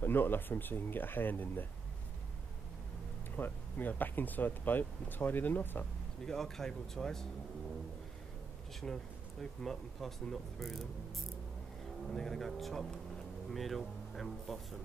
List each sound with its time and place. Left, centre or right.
0.0 s speech: left
3.3 s speech: left
6.2 s speech: centre
8.8 s speech: centre
12.1 s speech: centre